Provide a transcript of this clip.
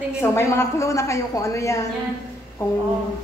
So may mga clue na kayo kung ano yan. Kung